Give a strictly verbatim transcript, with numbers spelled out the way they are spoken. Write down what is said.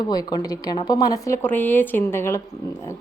പോയിക്കൊണ്ടിരിക്കുകയാണ്. അപ്പോൾ മനസ്സിൽ കുറേ ചിന്തകൾ.